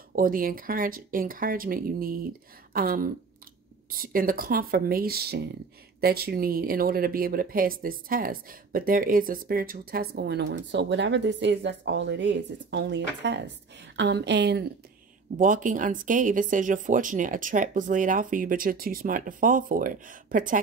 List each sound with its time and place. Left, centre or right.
0.1 s a woman's voice: right